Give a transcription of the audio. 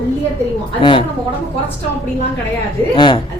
ஒல்லியா தெரியும். அதுக்காக நம்ம உடம்பு குறைச்சிட்டோம் அப்படின்லாம் கிடையாது. அது.